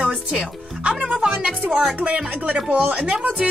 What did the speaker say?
Those two. I'm gonna move on next to our Glam Glitterball, and then we'll do